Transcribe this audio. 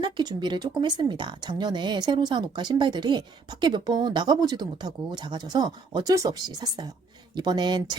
한 학기 준비를 조금 했습니다. 작년에 새로 산 옷과 신발들이 밖에 몇 번 나가보지도 못하고 작아져서 어쩔 수 없이 샀어요. 이번엔 제